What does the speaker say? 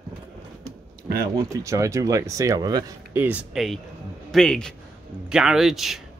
One feature I do like to see, however, is a big garage.